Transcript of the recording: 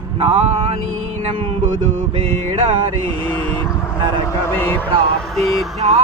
ನಾನೀನೆಂಬುದು ಬೇಡರೇ, ನರಕವೇ ಪ್ರಾಪ್ತಿ.